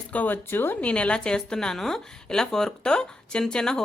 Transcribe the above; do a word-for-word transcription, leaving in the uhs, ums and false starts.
చేసుకోవచ్చు. నేను ఎలా చేస్తున్నాను, ఇలా ఫోర్క్తో చిన్న చిన్న.